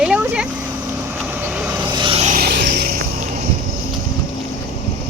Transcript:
લેવું છે.